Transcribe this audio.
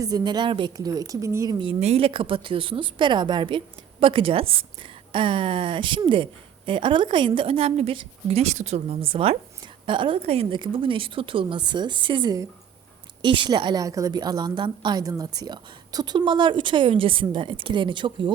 Sizi neler bekliyor? 2020'yi neyle kapatıyorsunuz? Beraber bir bakacağız. Şimdi Aralık ayında önemli bir güneş tutulmamız var. Aralık ayındaki bu güneş tutulması sizi işle alakalı bir alandan aydınlatıyor. Tutulmalar 3 ay öncesinden etkilerini çok yoğun.